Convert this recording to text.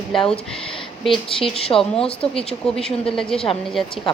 Blouse, bedsheet সমস্ত কিছু খুবই সুন্দর লাগছে। সামনে যাচ্ছি।